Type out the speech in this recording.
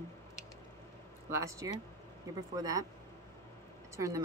Last year, year before that, I turned them.